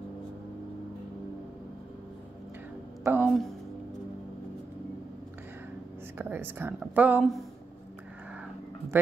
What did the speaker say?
Boom. This guy is kind of boom.